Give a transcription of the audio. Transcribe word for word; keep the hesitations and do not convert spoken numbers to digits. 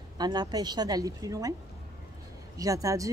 En empêchant d'aller plus loin. J'ai entendu.